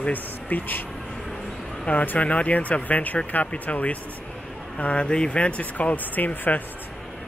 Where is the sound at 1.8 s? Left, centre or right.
Left.